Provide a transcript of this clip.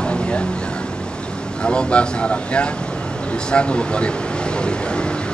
Ya. Kalau bahasa Arabnya lisanul gharib atau lidah.